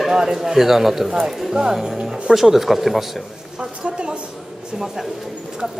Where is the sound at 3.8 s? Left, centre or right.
Right.